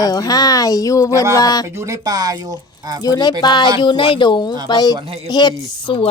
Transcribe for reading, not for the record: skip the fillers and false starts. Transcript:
ฮ้ายอยู่เพิ่นว่า แต่ว่าไปอยู่ในป่าอยู่ อยู่ในป่า อยู่ในดง ไปเฮ็ดสว